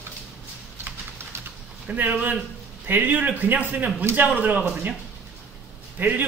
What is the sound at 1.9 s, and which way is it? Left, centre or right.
A man's voice, right.